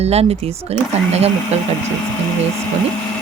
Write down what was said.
అల్లాన్ని తీసుకొని సన్నగా ముక్కలు కట్ చేసుకొని వేసుకొని.